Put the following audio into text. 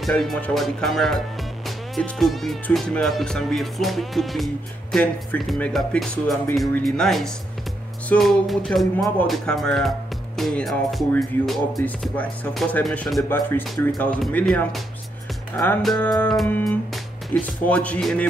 Tell you much about the camera. It could be 20 megapixel and be a flop. It could be 10 freaking megapixel and be really nice. So we'll tell you more about the camera in our full review of this device. Of course, I mentioned the battery is 3000 milliamps and it's 4G enabled.